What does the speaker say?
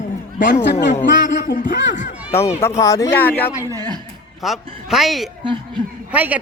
บอลสนุกมากครับผมพาก ต้องขออนุญาตครับ ไม่มีอะไรเลยอะ ครับ ให้กับ